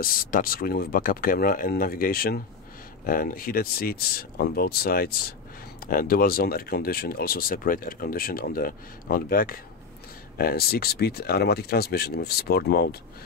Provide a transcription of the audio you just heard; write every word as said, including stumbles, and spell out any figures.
Touchscreen with backup camera and navigation, and heated seats on both sides, and dual zone air condition, also separate air condition on the on the back, and six-speed automatic transmission with sport mode.